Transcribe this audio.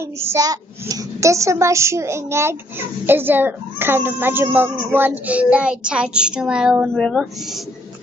Set. This is my shooting egg. Is a kind of magic one that I attached to my own river.